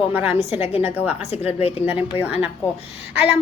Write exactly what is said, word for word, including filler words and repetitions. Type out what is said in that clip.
Marami sila ginagawa kasi graduating na rin po yung anak ko. Alam.